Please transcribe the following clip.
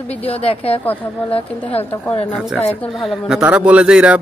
Video দেখে, কথা বলে, কিন্তু হেল্পটা করে না। আমি চাই একজন ভালো মানুষ। না, তারা বলে যে এরা।